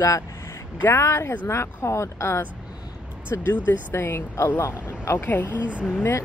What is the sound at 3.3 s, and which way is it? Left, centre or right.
Speech, left.